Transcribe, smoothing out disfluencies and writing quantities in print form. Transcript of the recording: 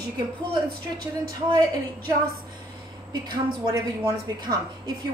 You can pull it and stretch it and tie it, and it just becomes whatever you want it to become. If you